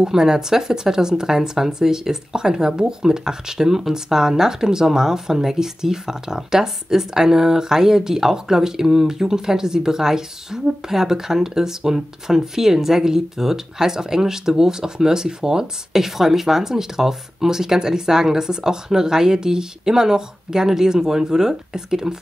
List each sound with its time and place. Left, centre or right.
0.0 s speech: centre